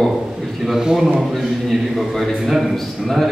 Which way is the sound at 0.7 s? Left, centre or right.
Centre.